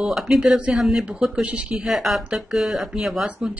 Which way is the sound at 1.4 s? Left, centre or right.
Right.